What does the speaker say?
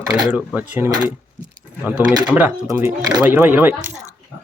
17, 18, 19, అమ్మడా 19, 20, 20, 20.